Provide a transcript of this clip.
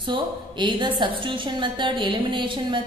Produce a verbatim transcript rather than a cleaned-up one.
So either substitution method, elimination method.